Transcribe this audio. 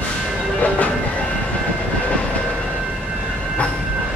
(no speech)